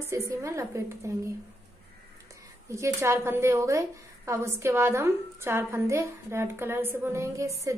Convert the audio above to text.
इसी में लपेट देंगे। देखिए 4 फंदे हो गए। अब उसके बाद हम 4 फंदे रेड कलर से बुनेंगे इससे।